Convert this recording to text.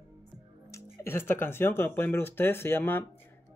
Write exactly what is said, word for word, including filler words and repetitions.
Es esta canción, como pueden ver ustedes, se llama.